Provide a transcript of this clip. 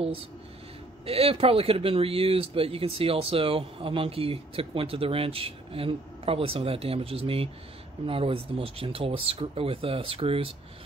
It probably could have been reused, but you can see also a monkey went to the wrench, and probably some of that damages me. I'm not always the most gentle with screws.